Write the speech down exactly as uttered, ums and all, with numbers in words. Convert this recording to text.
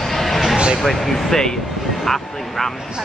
But you can see athlete ramps.